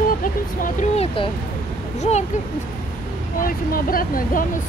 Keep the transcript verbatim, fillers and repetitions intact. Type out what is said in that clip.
А потом смотрю, это жарко. В общем, обратно. Главное,